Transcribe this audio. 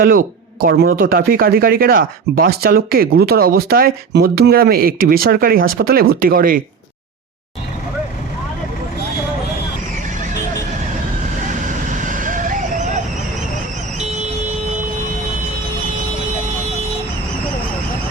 চালক। কর্মরত ট্রাফিক আধিকারিকেরা বাস চালককে গুরুতর অবস্থায় মধ্যমগ্রামে একটি বেসরকারি হাসপাতালে ভর্তি করে।